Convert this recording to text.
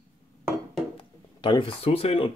Danke fürs Zusehen und